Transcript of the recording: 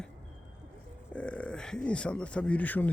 İnsanlar tabii yürüyüş yolunu.